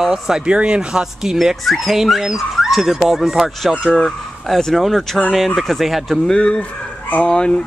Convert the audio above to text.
Siberian Husky mix who came in to the Baldwin Park shelter as an owner turn-in because they had to move on.